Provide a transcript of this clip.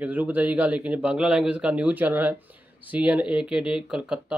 ज़रूर बताइएगा। लेकिन ये बांग्ला लैंग्वेज का न्यूज़ चैनल है CNAKD Calcutta.